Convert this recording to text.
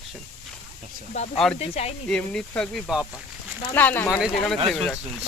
আচ্ছা। আর এমনি থাকবি বাপ না না, মানে যেখানে থেমে যাচ্ছে।